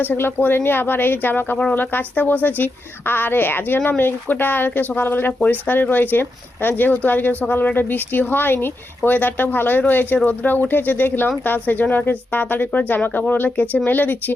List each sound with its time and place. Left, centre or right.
0.0 s speech: left